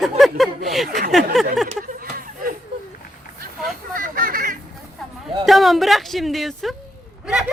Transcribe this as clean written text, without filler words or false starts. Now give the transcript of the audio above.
Yusuf bırakırsa bu hale gelir. Tamam, bırak şimdi Yusuf.